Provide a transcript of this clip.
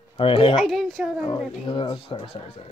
All right, hang on. I didn't show them the page. Sorry.